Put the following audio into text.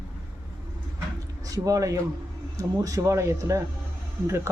சிவாலயம், நம்ம ஊர் சிவாலயத்தில் இன்று.